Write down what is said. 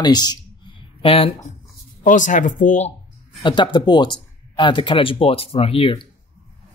And also have 4 adapter boards at the carriage board from here.